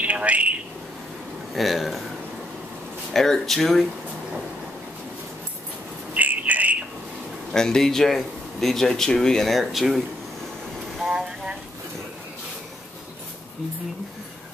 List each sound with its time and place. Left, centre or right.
0.0 s a man's voice: right
1.5 s speech: centre
3.1 s speech: centre
6.1 s a sound: right
7.5 s speech: centre
11.1 s a sound: centre